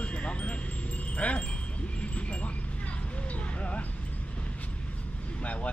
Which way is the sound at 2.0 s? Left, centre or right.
Left.